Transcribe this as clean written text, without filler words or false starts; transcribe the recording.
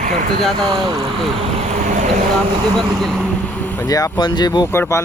खर्च जादा होतोय, त्यामुळं आपण ते बंद केले. म्हणजे आपण जे बोकड पालन.